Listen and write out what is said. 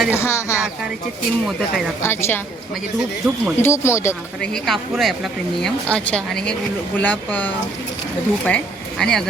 त्या आकाराचे तीन मोदक आहेत आतमध्ये. म्हणजे धूप मोदक. धूप मोदक. हा, तर हे कापूर आहे आपला प्रीमियम. आणि हे गुलाब धूप आहे आणि अगर.